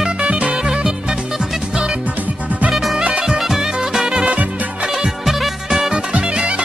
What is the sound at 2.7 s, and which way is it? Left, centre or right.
Music, centre.